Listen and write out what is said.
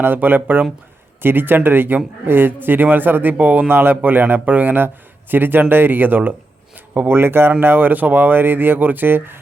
അതുപോലെ എപ്പോഴും ചിരിച്ചുകൊണ്ടിരിക്കും. ഈ ചിരി മത്സരത്തിൽ പോകുന്ന ആളെ പോലെയാണ്, എപ്പോഴും ഇങ്ങനെ ചിരിച്ചുകൊണ്ടേ ഇരിക്കത്തുള്ളൂ. അപ്പോൾ പുള്ളിക്കാരന്റെ ആ ഒരു സ്വഭാവ രീതിയെക്കുറിച്ച്.